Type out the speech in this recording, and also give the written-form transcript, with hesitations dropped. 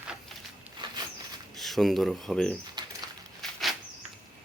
সুন্দরভাবে।